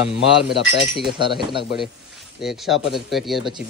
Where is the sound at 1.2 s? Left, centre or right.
Centre.